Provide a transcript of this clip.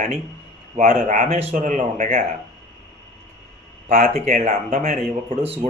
కానీ వారు రామేశ్వరంలో ఉండగా 25 ఏళ్ల అందమైన యువకుడు.